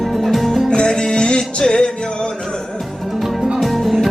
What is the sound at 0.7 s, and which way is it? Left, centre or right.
Music, left.